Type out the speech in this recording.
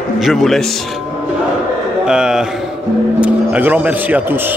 Je vous laisse. Un grand merci à tous.